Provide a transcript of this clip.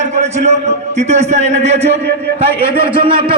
করেছিল, তৃতীয় স্থান এনে দিয়েছে, তাই এদের জন্য একটা।